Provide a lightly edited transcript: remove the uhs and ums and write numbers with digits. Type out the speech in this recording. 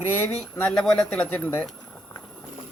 Gravy നല്ലപോലെ തിളച്ചിട്ടുണ്ട്.